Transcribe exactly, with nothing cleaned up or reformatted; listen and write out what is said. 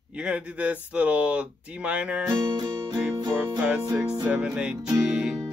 You're gonna do this little D minor, three, four, five, six, seven, eight, G.